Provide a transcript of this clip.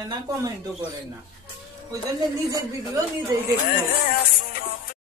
না, কমেন্টও করে না। ওই জন্য নিজের ভিডিও নিজেই দেখতে হয়।